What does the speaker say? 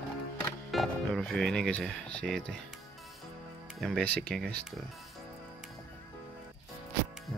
Review ini guys ya, si itu yang basic ya guys tuh.